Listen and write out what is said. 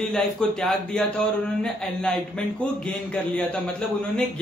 Life को त्याग दिया था और उन्होंने एनलाइटमेंट को गेन कर लिया था, मतलब उन्होंने।